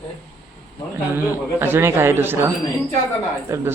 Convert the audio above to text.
आणि अजून एक आहे दुसरं. तर.